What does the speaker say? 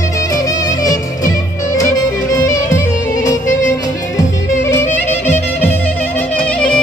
(no speech)